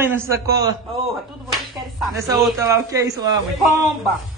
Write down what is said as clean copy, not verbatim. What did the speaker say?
Nessa sacola. Porra, tudo vocês querem saber. Nessa outra lá, o que é isso lá, mãe? Pomba.